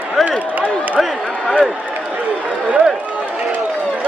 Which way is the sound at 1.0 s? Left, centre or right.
Centre.